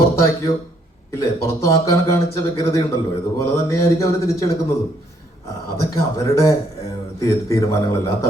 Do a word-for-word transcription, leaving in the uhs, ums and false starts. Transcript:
പുറത്താക്കിയോ ഇല്ലേ? പുറത്താക്കാൻ കാണിച്ച വ്യഗ്രതയുണ്ടല്ലോ, ഇതുപോലെ തന്നെയായിരിക്കും അവർ തിരിച്ചെടുക്കുന്നതും. ആ, അതൊക്കെ അവരുടെ ഏഹ്, തീ- തീരുമാനങ്ങളല്ല. ആ.